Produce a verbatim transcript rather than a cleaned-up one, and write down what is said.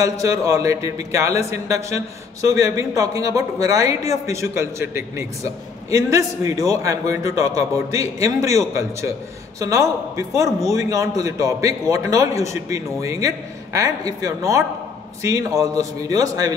Culture or let it be callus induction. So we have been talking about variety of tissue culture techniques. In this video, I am going to talk about the embryo culture. So now before moving on to the topic, what and all you should be knowing it, and if you have not seen all those videos, I will